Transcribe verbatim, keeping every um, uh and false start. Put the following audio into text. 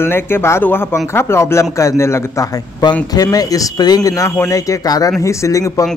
के बाद वह पंखा प्रॉब्लम करने लगता है। पंखे में स्प्रिंग न होने के कारण ही सीलिंग पंखा।